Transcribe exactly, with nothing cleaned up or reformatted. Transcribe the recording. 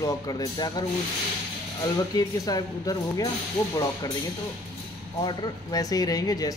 Block कर देते हैं। अगर वो अल-वकीर के साथ उधर हो गया वो ब्लॉक कर देंगे, तो ऑर्डर वैसे ही रहेंगे जैसे।